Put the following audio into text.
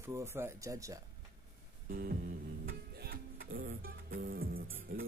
Prophet Jaja.